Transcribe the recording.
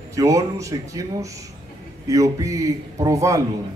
Και όλους εκείνους οι οποίοι προβάλλουν.